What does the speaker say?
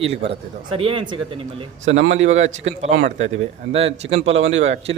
ಇಲ್ಲಿಗೆ ಬರುತ್ತೆ ಇದು. ಸರ್, ಏನೇನು ಸಿಗುತ್ತೆ ನಿಮ್ಮಲ್ಲಿ? ಸೊ ನಮ್ಮಲ್ಲಿ ಇವಾಗ ಚಿಕನ್ ಪಲಾವ್ ಮಾಡ್ತಾ ಇದ್ದೀವಿ. ಅಂದರೆ ಚಿಕನ್ ಪಲಾವ್ ಅಂದರೆ ಇವಾಗ ಆ್ಯಕ್ಚುಲಿ.